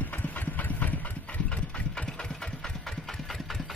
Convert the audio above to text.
(no speech)